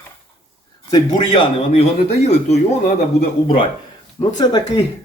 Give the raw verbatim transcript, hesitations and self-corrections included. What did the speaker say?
Цей бур'яни, вони його не доїли, то його треба буде убрати. Ну, це такий.